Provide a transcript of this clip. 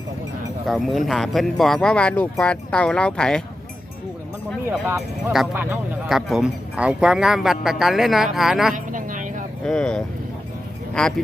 95,000เพิ่นบอกว่าลูกพอเต้าเล่าไผ่ ลูกเนี่ยมันบ่มีหรอกครับ ครับ บ้านเฮานี่นะครับ ครับผม เอาความงามบัตรประกันเลยเนาะอาเนาะ มันยังไงครับ เอออาพี่